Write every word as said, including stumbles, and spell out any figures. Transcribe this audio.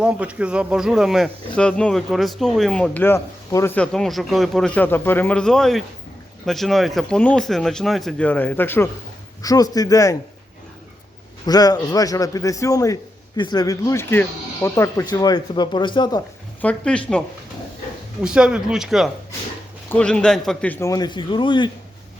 Лампочки з абажурами все одно використовуємо для поросят, тому що коли поросята перемерзають, починаються поноси, починаються діареї. Так що шостий день, вже з вечора піде сьомий, після відлучки, отак почувають себе поросята. Фактично, уся відлучка, кожен день фактично вони фігурують.